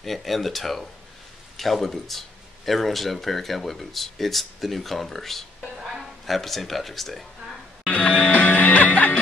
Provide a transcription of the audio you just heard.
And the toe. Cowboy boots. Everyone should have a pair of cowboy boots. It's the new Converse. Happy St. Patrick's Day.